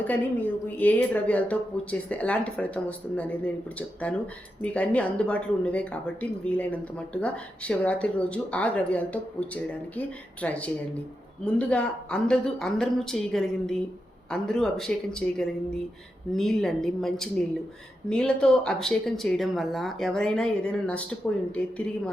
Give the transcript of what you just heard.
అందుకని మీకు ఏ ఏ ద్రవ్యాలతో పూజ చేస్తే ఎలాంటి ఫలితం వస్తుంది అనేది నేను ఇప్పుడు చెప్తాను. మీకు అన్ని అందుబాటులో ఉన్నవే కాబట్టి వీలైనంత మట్టుగా శివరాత్రి రోజు ఆ ద్రవ్యాలతో పూజ చేయడానికి ట్రై చేయండి. ముందుగా అందరము చేయగలిగింది, అందరూ అభిషేకం చేయగలిగింది నీళ్ళండి, మంచి నీళ్ళు. నీళ్ళతో అభిషేకం చేయడం వల్ల ఎవరైనా ఏదైనా నష్టపోయి ఉంటే తిరిగి.